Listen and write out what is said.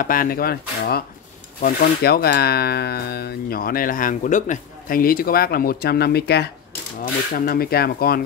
Japan này các bác này. Đó. Còn con kéo gà nhỏ này là hàng của Đức này, thanh lý cho các bác là 150k. Đó, 150k một con.